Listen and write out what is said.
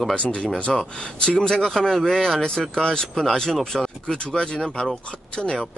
거 말씀드리면서, 지금 생각하면 왜 안 했을까 싶은 아쉬운 옵션 그 두 가지는 바로 커튼 에어백.